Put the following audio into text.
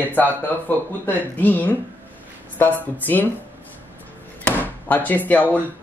Înghețată făcută din, stați puțin, acest iaurt.